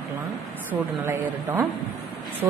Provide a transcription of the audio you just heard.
சூடு நல்லா ஏறட்டும்.